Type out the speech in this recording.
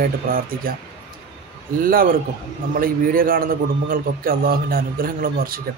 പ്രാർത്ഥിക്കാം. എല്ലാവർക്കും നമ്മൾ ഈ വീഡിയോ കാണുന്ന കുടുംബങ്ങൾക്കൊക്കെ അള്ളാഹുവിന്റെ അനുഗ്രഹങ്ങളൊന്ന് വർഷിക്കട്ടെ.